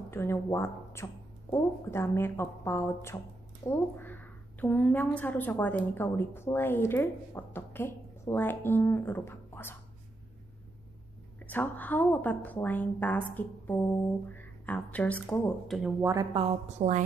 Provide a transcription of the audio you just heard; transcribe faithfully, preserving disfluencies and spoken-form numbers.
또는 what 적고 그 다음에 about 적고 동명사로 적어야 되니까 우리 play를 어떻게? playing으로 바꿔서. 그래서 how about playing basketball after school 또는 what about playing.